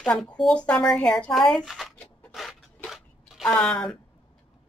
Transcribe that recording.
Some cool summer hair ties.